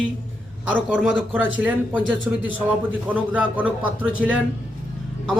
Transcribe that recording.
আরও কর্মাধ্যক্ষরা ছিলেন, পঞ্চায়েত সমিতির সভাপতি কনক পাত্র ছিলেন।